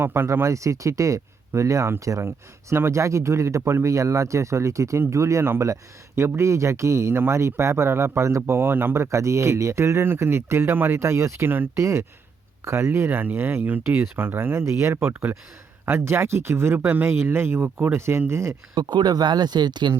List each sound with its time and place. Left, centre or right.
0.0 s speech: right
18.7 s speech: right